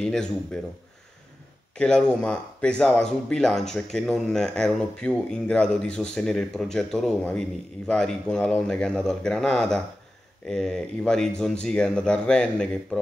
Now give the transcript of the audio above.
In esubero, che la Roma pesava sul bilancio e che non erano più in grado di sostenere il progetto Roma, quindi i vari Gonalons che è andato al Granada, i vari Zonzi che è andato al Rennes, che però